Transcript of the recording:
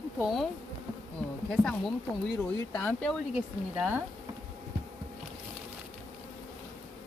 게싹 몸통 위로 일단 빼 올리겠습니다.